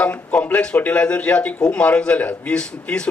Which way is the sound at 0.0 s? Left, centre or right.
Left.